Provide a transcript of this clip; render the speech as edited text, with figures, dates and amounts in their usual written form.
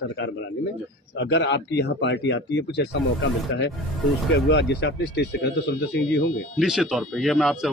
सरकार बनाने में। अगर आपकी यहाँ पार्टी आती है, कुछ ऐसा मौका मिलता है, तो उसके अगुआ जैसे आपने स्टेज से कहा तो सुरेंद्र सिंह जी होंगे। निश्चित तौर पे ये मैं आपसे।